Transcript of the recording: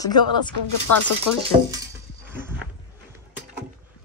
تلقاو راسكم قطعتوا كلشي.